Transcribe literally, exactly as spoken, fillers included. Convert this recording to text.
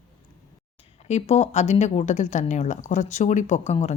ഇപ്പോൾ അതിന്റെ കൂട്ടത്തിൽ തന്നെയുള്ള കുറച്ചുകൂടി പൊക്കം കുറഞ്ഞ.